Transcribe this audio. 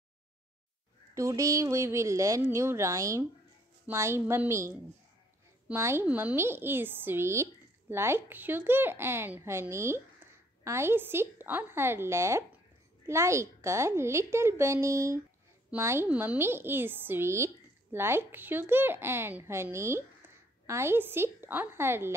Today we will learn new rhyme, My Mummy. My mummy is sweet like sugar and honey. I sit on her lap like a little bunny. My mummy is sweet like sugar and honey. I sit on her lap.